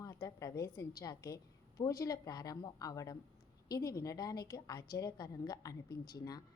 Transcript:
మాత ప్రవేశించాకే పూజలు ప్రారంభం అవడం. ఇది వినడానికి ఆశ్చర్యకరంగా అనిపించినా.